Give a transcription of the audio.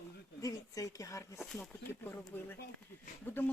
Дивіться, які гарні снопики поробили. Будемо.